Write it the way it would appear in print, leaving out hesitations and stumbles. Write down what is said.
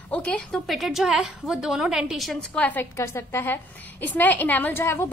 Okay, तो pitted जो है वो दोनों डेंटिशंस को अफेक्ट कर सकता है। इसमें इनेमल जो है वो